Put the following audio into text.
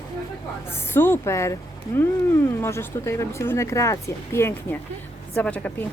Super. Możesz tutaj robić różne kreacje. Pięknie. Zobacz, jaka piękna.